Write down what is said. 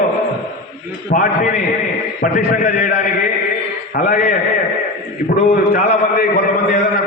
పార్టీని పటిష్టంగా చేయడానికి, అలాగే ఇప్పుడు చాలా మంది కొంతమంది ఏదైనా.